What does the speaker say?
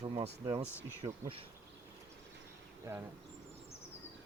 Performansında yalnız iş yokmuş. Yani.